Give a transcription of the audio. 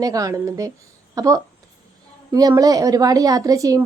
കാണുന്നത്. അപ്പോൾ ഇനി നമ്മൾ ഒരുപാട് യാത്ര ചെയ്യുമ്പോൾ.